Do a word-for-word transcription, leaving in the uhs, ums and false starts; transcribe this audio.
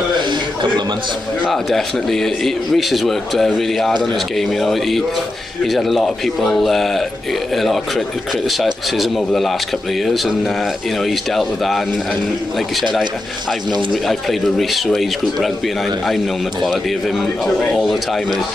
Couple of months. Ah, definitely. He, Rhys has worked uh, really hard on his game. You know, he he's had a lot of people, uh, a lot of crit- criticism over the last couple of years, and uh, you know he's dealt with that. And, and like you said, I I've known I've played with Rhys through age group rugby, and I I've known the quality of him all the time. And